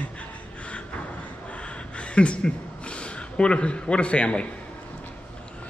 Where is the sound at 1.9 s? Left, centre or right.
Left.